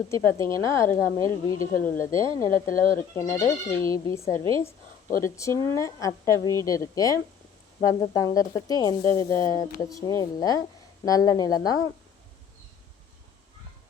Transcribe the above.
சுற்றி பார்த்தீங்கன்னா அருகாமையில் வீடுகள் உள்ளது. நிலத்தில் ஒரு கிணறு, free EB service, ஒரு சின்ன அட்டை வீடு இருக்குது. வந்து தங்கிறதுக்கு எந்த வித பிரச்சனையும் இல்லை. நல்ல நிலம் தான்.